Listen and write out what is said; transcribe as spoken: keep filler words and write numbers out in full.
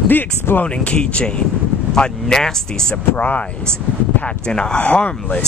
The exploding keychain. A nasty surprise packed in a harmless